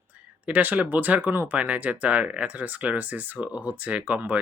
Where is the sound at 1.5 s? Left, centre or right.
Right.